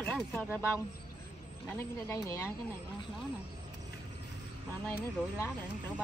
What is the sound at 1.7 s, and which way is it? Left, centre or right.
Speech, centre.